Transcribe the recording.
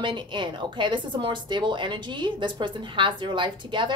In, okay? This is a more stable energy. This person has their life together.